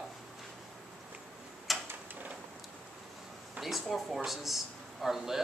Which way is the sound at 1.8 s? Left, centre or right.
Right.